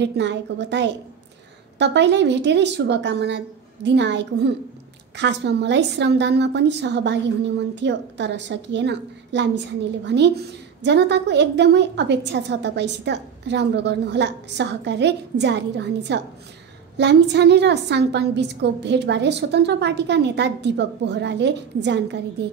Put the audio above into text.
भेट्न आएको बताए। तपाईलाई भेटेरै शुभकामना दिन आएको हुँ। खासमा मलाई श्रमदानमा पनि सहभागी हुने मन थियो, तर सकिएन। लामिछानेले भने, जनताको एकदमै अपेक्षा छ तपाईसित, राम्रो गर्नुहोला, सहकार्य जारी रहनेछ। लामिछाने र साङपाङ बीचको भेटबारे स्वतन्त्र पार्टीका नेता दीपक बोहराले जानकारी दिए।